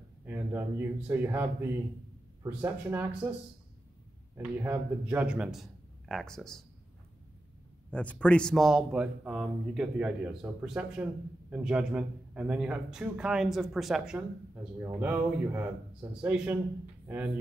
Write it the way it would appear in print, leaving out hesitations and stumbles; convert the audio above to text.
And so you have the perception axis and you have the judgment axis. That's pretty small, but you get the idea. So perception and judgment, and then you have two kinds of perception. As we all know, you have sensation and